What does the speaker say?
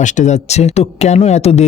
আসতে যাচ্ছে। তো কেন এত দেরি?